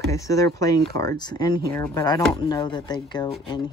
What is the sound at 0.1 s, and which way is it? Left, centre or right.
Speech, centre.